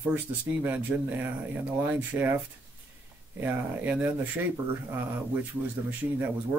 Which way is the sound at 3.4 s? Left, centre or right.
Right.